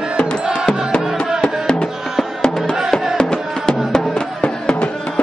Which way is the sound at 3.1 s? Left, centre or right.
Centre.